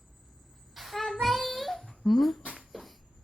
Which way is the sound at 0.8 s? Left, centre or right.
Centre.